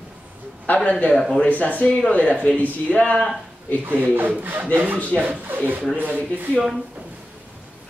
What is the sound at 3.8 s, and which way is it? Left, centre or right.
Speech, right.